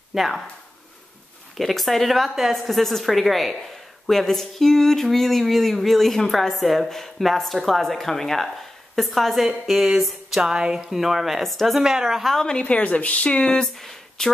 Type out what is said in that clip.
Now, get excited about this because this is pretty great. We have this huge, really, really, really impressive master closet coming up. This closet is ginormous. Doesn't matter how many pairs of shoes,